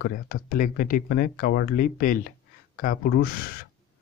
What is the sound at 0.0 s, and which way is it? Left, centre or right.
Speech, left.